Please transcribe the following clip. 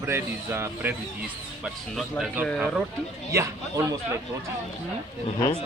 Bread is bread with yeast, but not Like does not have roti? Yeah, almost like roti. Then we have